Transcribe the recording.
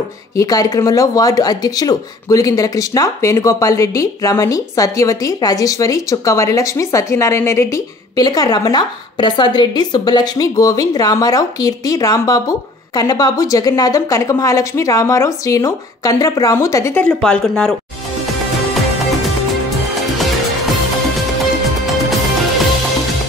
ఈ కార్యక్రమంలో వార్డు అధ్యక్షులు గులిగిందల కృష్ణ, వేణుగోపాల్ రెడ్డి, రమణి, సత్యవతి, రాజేశ్వరి, చుక్క వరలక్ష్మి, సత్యనారాయణ రెడ్డి, పిలక రమణ, ప్రసాద్ రెడ్డి, సుబ్బలక్ష్మి, గోవింద్, రామారావు, కీర్తి, రాంబాబు, కన్నబాబు, జగన్నాథం, కనక మహాలక్ష్మి, రామారావు, శ్రీను, కంద్రపు రాము తదితరులు పాల్గొన్నారు.